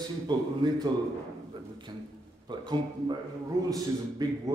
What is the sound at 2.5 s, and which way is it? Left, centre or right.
Speech, centre.